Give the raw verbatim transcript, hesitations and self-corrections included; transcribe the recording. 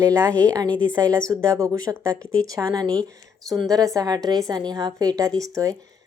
आहे आणि दिसायला सुद्धा बघू शकता किती छान आणि सुंदर असा हा ड्रेस आणि हा फेटा दिसतोय.